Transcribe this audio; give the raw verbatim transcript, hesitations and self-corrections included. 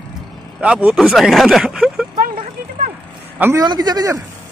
Ah, putus saya nggak ada. Bang, deket itu, Bang. Ambil mana, kejar kejar.